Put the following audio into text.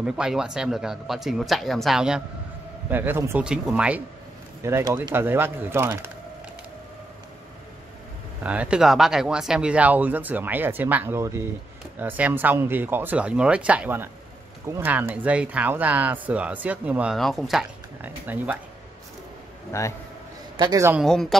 Mới quay cho bạn xem được quá trình nó chạy làm sao nhá. Đây là cái thông số chính của máy. Thì đây có cái tờ giấy bác gửi cho này. Đấy, tức là bác này cũng đã xem video hướng dẫn sửa máy ở trên mạng rồi, thì xem xong thì có sửa nhưng mà nó chạy bạn ạ. Cũng hàn lại dây tháo ra sửa xiếc nhưng mà nó không chạy. Đấy, là như vậy. Đây. Các cái dòng home.